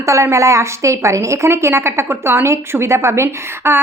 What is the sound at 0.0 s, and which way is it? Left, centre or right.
A woman's voice, right.